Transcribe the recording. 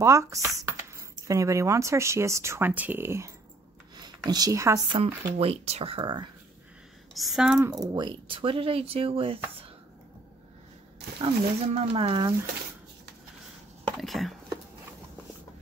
Box. If anybody wants her, she is 20. And she has some weight to her. Some weight. What did I do with? I'm losing my mind. Okay.